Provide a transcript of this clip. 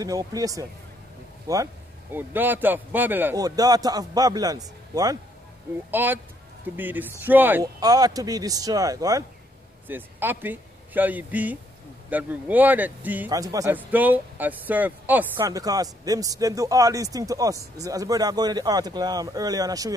Me place you. One. O daughter of Babylon. O daughter of Babylon. One. Who ought to be destroyed. Who ought to be destroyed. One. Says, happy shall ye be that rewarded thee as thou hast served us. Because them do all these things to us. As a brother I go into the article earlier and I show you.